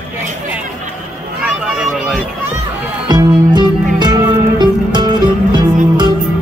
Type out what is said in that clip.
Like.